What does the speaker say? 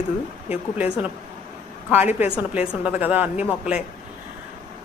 ఎక్కువ ప్లేస్ ఉన్న, ఖాళీ ప్లేస్ ఉన్న ప్లేస్ ఉండదు కదా, అన్ని మొక్కలే.